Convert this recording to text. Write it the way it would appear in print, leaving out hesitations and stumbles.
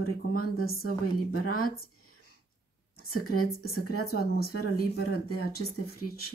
Recomandă să vă eliberați, să creați o atmosferă liberă de aceste frici.